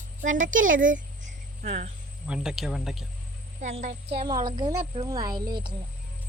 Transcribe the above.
വെണ്ടയ്ക്കല്ലേ ഇത്? ആ. വെണ്ടയ്ക്ക വെണ്ടയ്ക്ക. വെണ്ടയ്ക്ക മുളക് എപ്പോഴും വായിൽ വരുന്നു.